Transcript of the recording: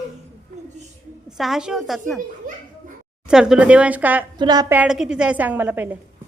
600 होतात ना. चल, तुला देवांश का, तुला हा पॅड कितीचा आहे सांग मला पहिले.